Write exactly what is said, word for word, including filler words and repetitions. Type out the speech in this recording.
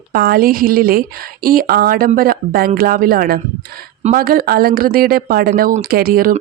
പാലി ഹില്ലിലെ ഈ ആഡംബര ബംഗ്ലാവിലാണ്. മകൾ അലങ്കൃതയുടെ പഠനവും കരിയറും.